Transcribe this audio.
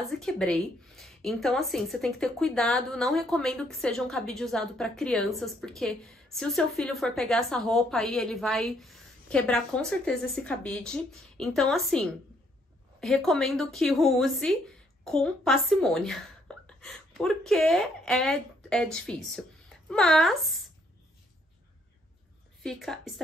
Quebrei. Então, assim, você tem que ter cuidado, não recomendo que seja um cabide usado para crianças, porque se o seu filho for pegar essa roupa aí, ele vai quebrar com certeza esse cabide. Então, assim, recomendo que use com parcimônia, porque é difícil. Mas fica